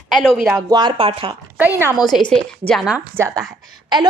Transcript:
Aloe vera, ग्वारपाठा, कई नामों से इसे जाना जाता है।